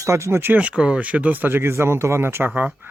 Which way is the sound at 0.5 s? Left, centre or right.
Centre.